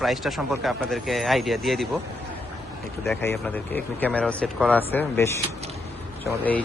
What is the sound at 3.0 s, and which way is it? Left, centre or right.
A man's voice, centre.